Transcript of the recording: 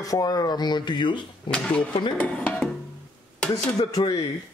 Fryer I'm going to use. I'm going to open it. This is the tray.